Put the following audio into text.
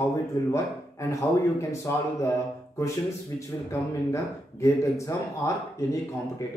How it will work and how you can solve the questions which will come in the GATE exam or any competitive.